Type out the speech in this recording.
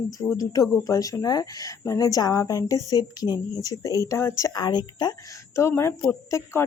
দুটো গোপাল সোনার মানে জামা প্যান্টের সেট কিনে নিয়েছে। তো এইটা হচ্ছে আরেকটা। তো মানে প্রত্যেক।